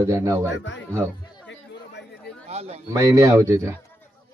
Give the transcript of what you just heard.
ના હોય. હા, મહિને આવજે જા.